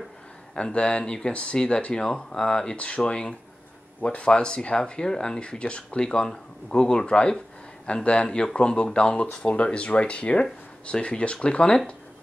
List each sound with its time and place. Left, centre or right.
0.6 s speech: centre